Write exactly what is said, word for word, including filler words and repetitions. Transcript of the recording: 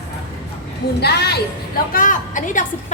หมุนได้ แล้วก็อันนี้ดอก